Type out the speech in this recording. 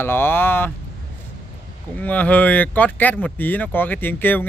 Nó cũng hơi cót két một tí, nó có cái tiếng kêu.